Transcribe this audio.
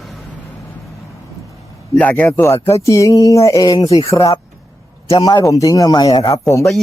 อยากจะตรวจก็ทิ้งเองสิครับ จะไม่ให้ผมทิ้งทำไมอะครับ ผมก็